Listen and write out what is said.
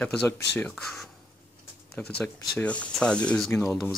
Yapacak bir şey yok. Yapacak bir şey yok. Sadece üzgün olduğumuz.